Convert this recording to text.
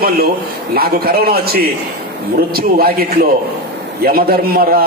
నాకు కరోనా వచ్చి మృత్యు వాకిట్లో యమధర్మరా.